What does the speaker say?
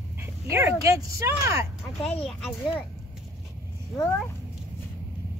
You're a good shot. I tell you, I good. Good.